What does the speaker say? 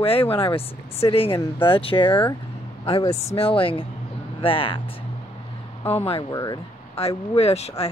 Way when I was sitting in the chair, I was smelling that. Oh my word. I wish I